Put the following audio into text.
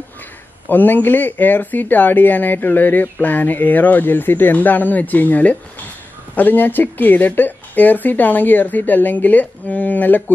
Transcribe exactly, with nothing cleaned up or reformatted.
ഒന്നെങ്കിൽ air seat add ചെയ്യാനായിട്ടുള്ളൊരു plan, aero gel seat എന്താണെന്ന് വെച്ച് കഴിഞ്ഞാൽ അത് ഞാൻ ചെക്ക് ചെയ്തിട്ട് എയർ സീറ്റ് ആണെങ്കിൽ എയർ സീറ്റ്, അല്ലെങ്കിൽ നല്ല.